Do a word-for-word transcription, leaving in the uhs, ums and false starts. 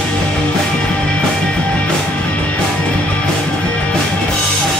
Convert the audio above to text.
(no speech)